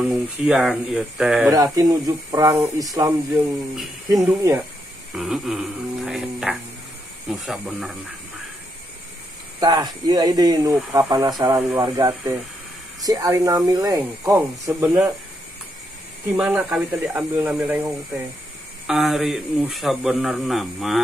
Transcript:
Pengungsian ieu teh. Berarti nuju perang Islam jeung Hindunya. Heeh, eta nu sabenerna mah. Tah, ieu aya deui nu kapanasaran warga teh. Si ari nami Lengkong sebenarnya di mana kami tadi ambil nami Lengkong teh? Ari nu sabenerna mah.